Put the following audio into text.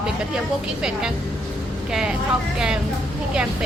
เป็ดกระเทียมคั่วกลิ้งเป็ดแกง แกงข้าวแกงพริกแกงเป็ด